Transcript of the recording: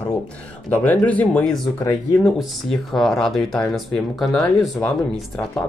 Гру. Добрий день, друзі, ми з України. Усіх радо вітаю на своєму каналі. З вами містер Атлант.